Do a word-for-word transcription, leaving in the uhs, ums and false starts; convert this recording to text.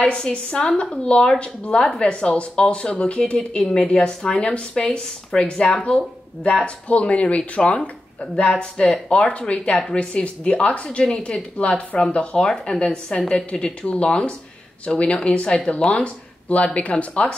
I see some large blood vessels also located in mediastinum space. For example, that's pulmonary trunk. That's the artery that receives deoxygenated blood from the heart and then send it to the two lungs. So we know inside the lungs, blood becomes oxygenated.